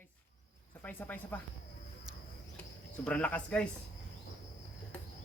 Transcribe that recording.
Isa pa, isa pa, isa pa. Sobrang lakas, guys.